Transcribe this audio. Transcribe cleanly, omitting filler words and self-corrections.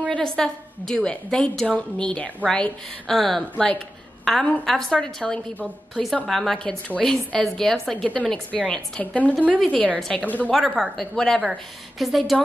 Rid of stuff, do it. They don't need it, right? Like, I've started telling people, please don't buy my kids toys as gifts. Like, get them an experience. Take them to the movie theater, take them to the water park, like whatever, because they don't